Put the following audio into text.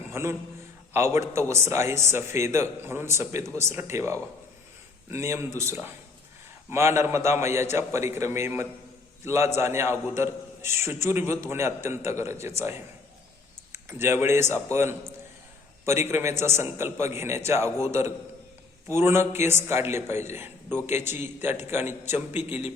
म्हणून आवडतं वस्त्र आहे सफेद, म्हणून सफेद वस्त्र ठेवावं. नियम दुसरा, मा नर्मदा मैयाच्या परिक्रमेला जाण्या अगोदर शुचिर्भूत होणे अत्यंत गरजेचं आहे. ज्यावेळेस आपण परिक्रमेचा संकल्प घेण्याच्या अगोदर पूर्ण केस काढले पाहिजे, डोक्याची त्या ठिकाणी चंपी केली.